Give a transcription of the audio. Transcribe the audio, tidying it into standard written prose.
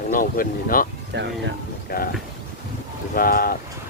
น้องเพิ่นนี่เนาะ เจ้า เจ้า แล้วก็ถือว่า